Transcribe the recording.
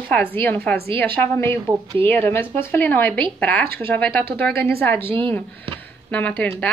Fazia, não fazia, achava meio bobeira, mas depois eu falei, não, é bem prático, já vai estar tudo organizadinho na maternidade.